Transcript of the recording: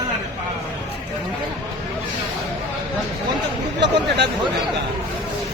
कोणत्या ग्रुपला कोणत्या टाकू?